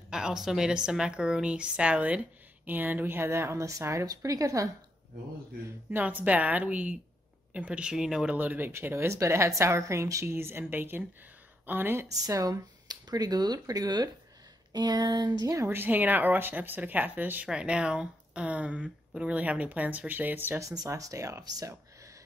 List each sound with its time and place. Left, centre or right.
0.1 s a woman's voice: centre; by 4.6 s right
5.9 s a woman's voice: right
8.4 s speech: right
10.2 s speech: right
12.1 s speech: right
15.7 s speech: right
20.6 s speech: right